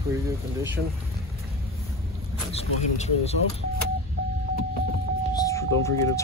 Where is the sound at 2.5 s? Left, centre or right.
Centre.